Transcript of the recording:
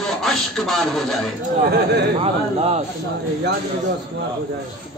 अश्क बार हो जाए। याद में जो अश्कबार हो जाए।